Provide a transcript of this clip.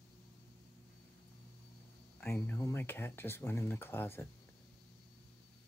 I know my cat just went in the closet.